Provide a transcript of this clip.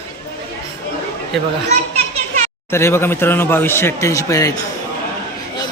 हे बघा, तर हे बघा मित्रांनो, 2288 पैरे आहेत.